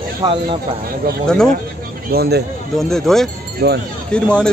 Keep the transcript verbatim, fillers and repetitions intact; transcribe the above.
फालना भैन। दंदू? दोंदे। दोंदे दोए। दोन। की डिमांड?